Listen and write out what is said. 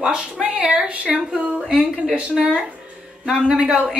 Washed my hair, shampoo and conditioner. Now I'm gonna go